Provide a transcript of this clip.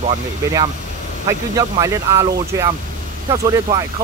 Đoàn Nghị bên em. Hãy cứ nhấc máy lên alo cho em theo số điện thoại.